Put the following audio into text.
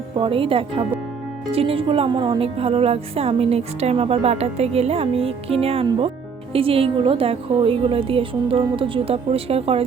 পরেই দেখাবো। জিনিসগুলো আমার অনেক ভালো লাগছে, আমি নেক্সট টাইম আবার বাটাতে গেলে আমি কিনে আনবো। এই যে এইগুলো দেখো, এইগুলো দিয়ে সুন্দর মতো জুতা পরিষ্কার করা।